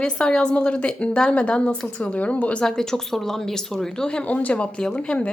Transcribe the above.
Polyester yazmaları delmeden nasıl tığlıyorum? Bu özellikle çok sorulan bir soruydu. Hem onu cevaplayalım hem de